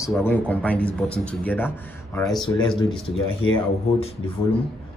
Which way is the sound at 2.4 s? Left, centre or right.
Centre.